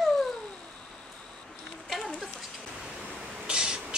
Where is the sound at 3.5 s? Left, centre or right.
Right.